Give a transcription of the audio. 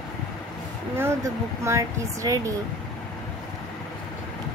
Now the bookmark is ready.